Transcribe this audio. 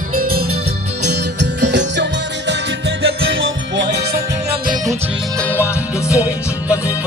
Se a humanidade pede a tua voz, não tenha medo de entoar canções, fazer.